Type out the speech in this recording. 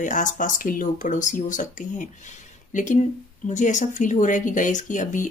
आसपास के लोग, पड़ोसी हो सकते हैं। लेकिन मुझे ऐसा फील हो रहा है कि गाइस कि अभी।